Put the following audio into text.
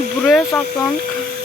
Buraya saklandık.